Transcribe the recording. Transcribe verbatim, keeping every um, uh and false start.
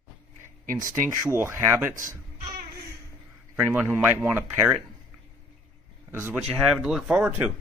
Instinctual habits. For anyone who might want a parrot, this is what you have to look forward to.